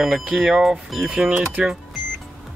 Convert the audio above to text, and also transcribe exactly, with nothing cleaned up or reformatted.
Turn the key off if you need to.